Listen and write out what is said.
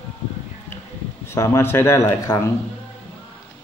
สามารถใช้ได้หลายครั้ง